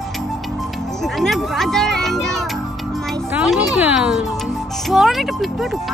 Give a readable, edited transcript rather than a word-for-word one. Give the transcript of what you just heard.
I'm your brother and my কান্দো কেন? শোন, একটা পিকচার।